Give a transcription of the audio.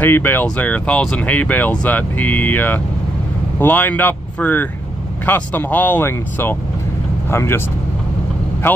Hay bales there, 1,000 hay bales that he lined up for custom hauling. So I'm just